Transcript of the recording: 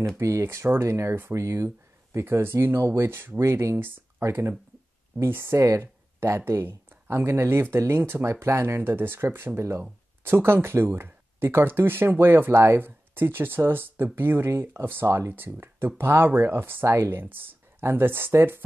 To be extraordinary for you because you know which readings are going to be said that day. I'm going to leave the link to my planner in the description below. To conclude, the Carthusian way of life teaches us the beauty of solitude, the power of silence, and the steadfast